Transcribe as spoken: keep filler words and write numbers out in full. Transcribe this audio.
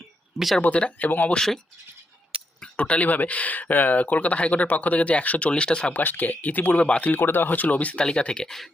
বিচারপতিরা। এবং অবশ্যই টোটালিভাবে কলকাতা হাইকোর্টের পক্ষ থেকে যে একশো চল্লিশটা সাবকাস্টকে ইতিপূর্বে বাতিল করে দেওয়া হয়েছিল ওবিসি তালিকা থেকে।